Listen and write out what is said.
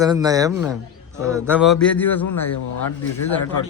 ના એમ ને? તમે 2 દિવસ હું ના એમ 8 દિવસ અઠવાડિયું.